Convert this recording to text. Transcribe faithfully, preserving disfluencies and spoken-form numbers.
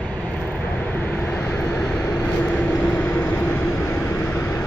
(no speech)